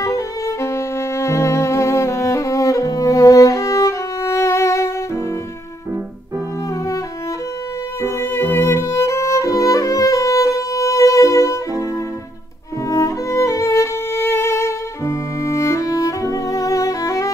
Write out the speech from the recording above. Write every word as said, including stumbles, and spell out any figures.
(no speech)